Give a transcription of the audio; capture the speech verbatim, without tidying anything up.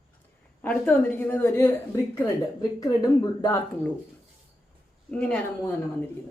അടുത്ത് വന്നിരിക്കുന്നത് ഒരു brick red, brick റെഡും ഡാർക്ക് ബ്ലൂ. ഇങ്ങനെയാണ് മൂന്നെണ്ണം വന്നിരിക്കുന്നത്.